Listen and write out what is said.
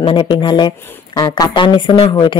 মানে পিন্ধালে কাটা নিচিনা হৈ থাকে।